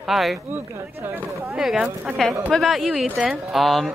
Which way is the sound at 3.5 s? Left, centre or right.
Centre.